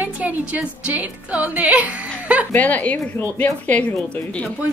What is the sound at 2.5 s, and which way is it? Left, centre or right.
Speech, left.